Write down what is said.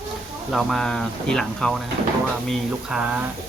เรามาทีหลังเขานะฮะเพราะว่ามีลูกค้า